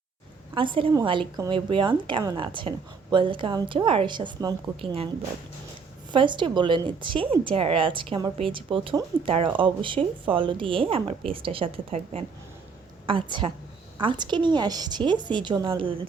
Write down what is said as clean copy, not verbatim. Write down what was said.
আসসালামু আলাইকুম এভরিওয়ান, কেমন আছেন? Welcome to Arisha's mom cooking and blog. ফার্স্টে বলে নিচ্ছি, যারা আজকে আমার পেজ প্রথম তারা অবশ্যই ফলো দিয়ে আমার পেজটার সাথে থাকবেন। আচ্ছা, আজকে নিয়ে আসছি সিজনাল।